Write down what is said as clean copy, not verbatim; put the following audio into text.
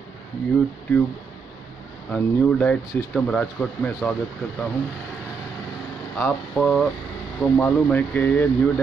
YouTube new diet system Rajkot में स्वागत करता हूं। आपको मालूम है कि ये न्यू।